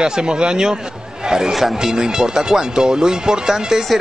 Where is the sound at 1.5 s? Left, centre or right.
Centre.